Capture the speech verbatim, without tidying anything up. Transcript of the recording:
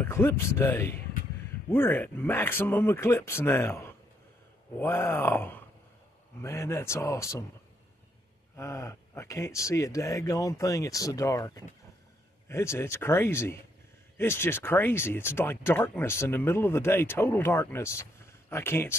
Eclipse day. We're at maximum eclipse now. Wow. Man, that's awesome. Uh, I can't see a daggone thing. It's so dark. It's, it's crazy. It's just crazy. It's like darkness in the middle of the day, total darkness. I can't